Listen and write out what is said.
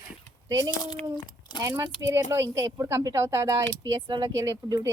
Training 9 months పీరియడ్లో ఇంకా ఎప్పుడు కంప్లీట్ అవుతుందా, పిఎస్లోకి వెళ్ళి ఎప్పుడు డ్యూటీ.